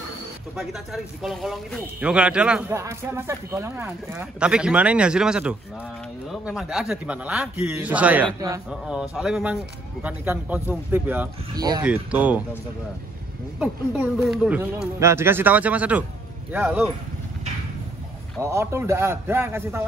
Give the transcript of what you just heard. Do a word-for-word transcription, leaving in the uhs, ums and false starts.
Coba kita cari di kolong-kolong itu. Ya nggak ada lah. Enggak ada, masa di kolong ada. Tapi gimana ini hasilnya, Mas Ado? Nah, itu memang nggak ada, gimana lagi? Susah ya? Oh, oh, soalnya memang bukan ikan konsumtif ya. Oh gitu. Bentar, bentar, bentar. Entul, entul, entul, entul. Nah, dikasih tahu aja, Mas Ado. Ya, lo. Oh, otul nggak ada, kasih tahu.